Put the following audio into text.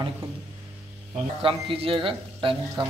पानी खोल कम कीजिएगा, टाइमिंग कम।